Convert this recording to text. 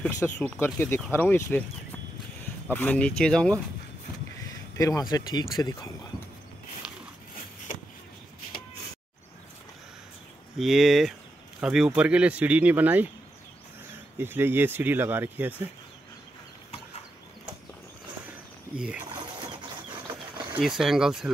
फिर से शूट करके दिखा रहा हूँ, इसलिए अब मैं नीचे जाऊँगा, फिर वहाँ से ठीक से दिखाऊँगा। ये अभी ऊपर के लिए सीढ़ी नहीं बनाई, इसलिए ये सीढ़ी लगा रखी है ऐसे, ये इस एंगल से।